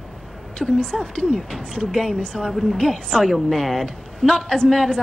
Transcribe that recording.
Took him yourself, didn't you? This little game is so I wouldn't guess. Oh, you're mad. Not as mad as